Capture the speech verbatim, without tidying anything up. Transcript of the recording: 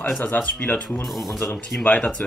Als Ersatzspieler tun, um unserem Team weiterzuhelfen?